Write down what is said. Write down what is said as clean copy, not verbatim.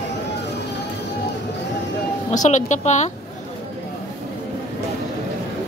Masulod ka pa?